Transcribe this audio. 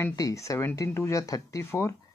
20, 17 2 जा 34।